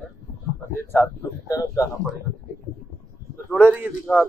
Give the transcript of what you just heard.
मंदिर चांदपुर की तरफ जाना पड़ेगा। तो जुड़े रहिए, दिखा।